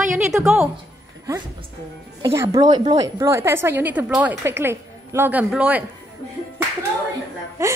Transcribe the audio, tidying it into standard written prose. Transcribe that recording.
You need to go. Huh? Yeah, blow it, blow it, blow it. That's why you need to blow it quickly. Logan, blow it.